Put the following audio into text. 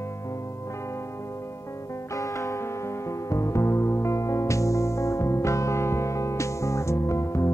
(no speech)